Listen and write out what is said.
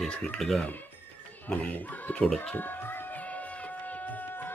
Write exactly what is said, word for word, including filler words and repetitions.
చేసినట్లుగా మనము చూడొచ్చు.